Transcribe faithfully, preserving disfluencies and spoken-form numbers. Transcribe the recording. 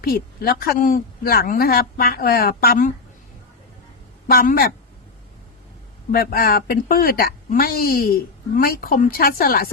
ผิดแล้วข้างหลังนะคะปะเอ่อปั๊ม ปั๊มแบบ แบบอ่าเป็นปืดอะไม่ ไม่คมชัดสละ